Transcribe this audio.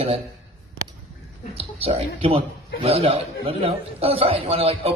Sorry. Come on. Let it out. Let it out. No, it's fine. You want to like open